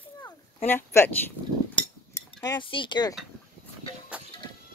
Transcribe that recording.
Hannah, fetch. Hannah, seeker.